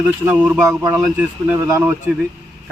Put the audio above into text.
వచ్చినా ఊరు బాగుపడాలని చేసుకునే విధానం వచ్చేది.